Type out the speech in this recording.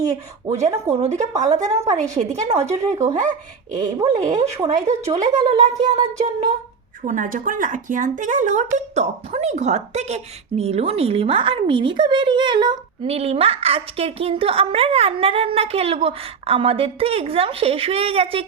ও যেন কোনো দিকে পালাতে না পারে সেদিকে নজর রেখো। হ্যাঁ, এই বলে সোনাই তো চলে গেল লাঠি আনার জন্য। সোনা যখন লাঠি আনতে গেল ঠিক তখনই ঘর থেকে নীলু, নীলিমা আর মিনি তো বেরিয়ে এলো। নীলিমা, আজকের কিন্তু আমরা রান্না রান্না খেলবো, আমাদের তো এক্সাম শেষ হয়ে গেছে।